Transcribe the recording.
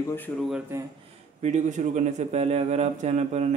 को शुरू करते हैं। वीडियो को शुरू करने से पहले अगर आप चैनल पर